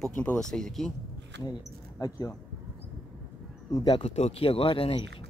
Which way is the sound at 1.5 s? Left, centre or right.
Left.